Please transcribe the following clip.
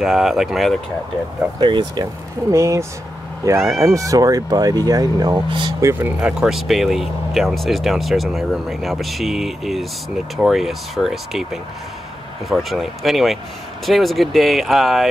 Like my other cat did. Oh, there he is again. Hey, Maze. Yeah, I'm sorry, buddy. I know. We have, of course, Bailey is downstairs in my room right now, but she is notorious for escaping, unfortunately. Anyway, today was a good day. I